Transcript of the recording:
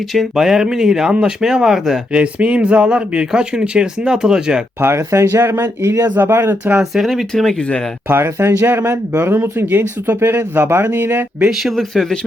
için Bayern Münih ile anlaşmaya vardı. Resmi imzalar birkaç gün içerisinde atılacak. Paris Saint Germain Ilya Zabarnyi transferini bitirmek üzere. Paris Saint Germain, Bournemouth'un genç stoperi Zabarnyi ile 5 yıllık sözleşme